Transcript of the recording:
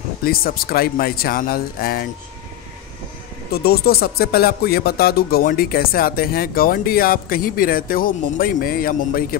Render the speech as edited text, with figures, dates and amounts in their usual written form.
Please subscribe my channel. And तो दोस्तों सबसे पहले आपको ये बता दूं गोवंडी कैसे आते हैं। गोवंडी आप कहीं भी रहते हो मुंबई में या मुंबई के